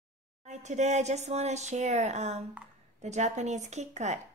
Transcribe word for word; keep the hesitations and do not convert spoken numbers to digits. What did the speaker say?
Hi, today I just want to share um, the Japanese KitKat.